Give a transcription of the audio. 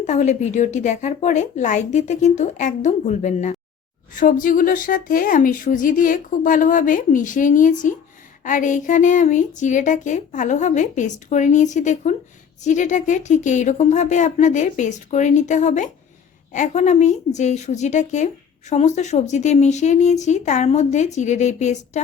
তাহলে ভিডিওটি দেখার পরে লাইক দিতে কিন্তু একদম ভুলবেন না। সবজিগুলোর সাথে আমি সুজি দিয়ে খুব ভালোভাবে মিশিয়ে নিয়েছি। আর এইখানে আমি চিড়েটাকে ভালোভাবে পেস্ট করে নিয়েছি। দেখুন, চিড়েটাকে ঠিক এইরকমভাবে আপনাদের পেস্ট করে নিতে হবে। এখন আমি যেই সুজিটাকে সমস্ত সবজি দিয়ে মিশিয়ে নিয়েছি তার মধ্যে চিড়ের এই পেস্টটা।